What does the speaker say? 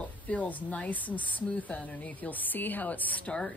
It feels nice and smooth underneath. You'll see how it starts.